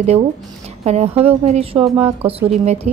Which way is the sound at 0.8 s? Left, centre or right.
Right.